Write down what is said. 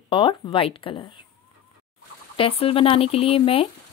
और white colour. Tassel बनाने के लिए मैं